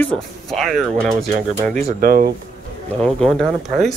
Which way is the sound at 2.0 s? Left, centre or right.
Right.